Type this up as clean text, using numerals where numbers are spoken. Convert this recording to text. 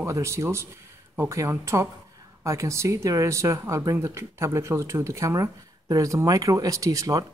Other seals. Okay, on top I can see there is I'll bring the tablet closer to the camera. There is the micro SD slot.